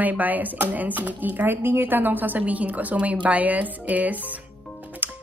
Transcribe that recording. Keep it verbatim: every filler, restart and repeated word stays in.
My bias in N C T. Kahit di nyo itanong, sasabihin ko. So, my bias is